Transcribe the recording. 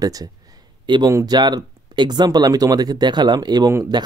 ঘটেছে এবং যার এক্সাম্পল আমি তোমাদেরকে দেখালাম এবং।